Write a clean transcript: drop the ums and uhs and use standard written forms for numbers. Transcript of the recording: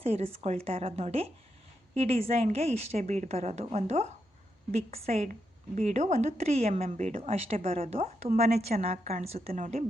ಸೇರಿಸ್ಕೊಳ್ತಾ ಇರೋದು ನೋಡಿ. ಈ ಡಿಸೈನ್ಗೆ ಇಷ್ಟೇ ಬೀಡ್ ಬರೋದು, ಒಂದು ಬಿಗ್ ಸೈಡ್ ಬೀಡು, ಒಂದು 3 mm ಬೀಡು ಅಷ್ಟೇ ಬರೋದು. ತುಂಬಾ ಚೆನ್ನಾಗಿ ಕಾಣಿಸುತ್ತೆ ನೋಡಿ.